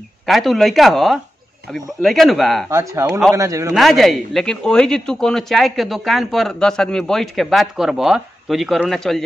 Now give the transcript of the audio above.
काहे तो लइका हो, अभी लइका नु बा। अच्छा, वो लोग ना जाई, ना जाई। लेकिन ओही जी तू कोनो चाय के दुकान पर 10 आदमी बैठ के बात करब तो जी कोरोना चल।